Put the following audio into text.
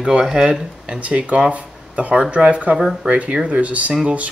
Go ahead and take off the hard drive cover right here. There's a single